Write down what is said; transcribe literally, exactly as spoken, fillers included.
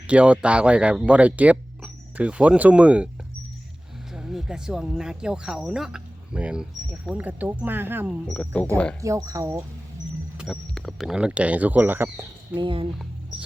เกี่ยวตากไว้ก็บ่ได้เก็บถือฝนซุมือ ช่วงนี้ก็ช่วงหนาเกี่ยวเขาเนาะ แม่น แต่ฝนก็ตกมาห้ำ มันก็ตกมา เกี่ยวเขา ครับก็เป็นกำลังใจให้ทุกคนละครับ แม่น